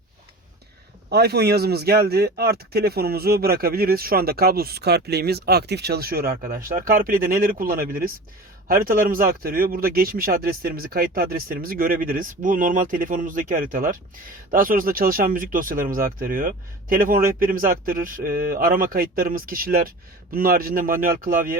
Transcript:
iPhone yazımız geldi. Artık telefonumuzu bırakabiliriz. Şu anda kablosuz CarPlay'imiz aktif çalışıyor arkadaşlar. CarPlay'de neleri kullanabiliriz? Haritalarımızı aktarıyor. Burada geçmiş adreslerimizi, kayıtlı adreslerimizi görebiliriz. Bu normal telefonumuzdaki haritalar. Daha sonrasında çalışan müzik dosyalarımızı aktarıyor. Telefon rehberimizi aktarır. Arama kayıtlarımız, kişiler. Bunun haricinde manuel klavye.